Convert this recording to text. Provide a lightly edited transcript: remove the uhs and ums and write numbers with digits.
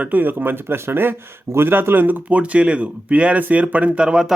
ఇది ఒక మంచి ప్రశ్ననే. గుజరాత్లో ఎందుకు పోటీ చేయలేదు? బీఆర్ఎస్ ఏర్పడిన తర్వాత.